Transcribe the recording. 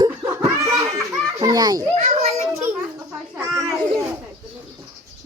มันใหญ่ ตาย